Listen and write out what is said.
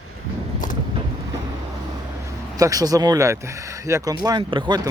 Так що замовляйте. Як онлайн, приходьте.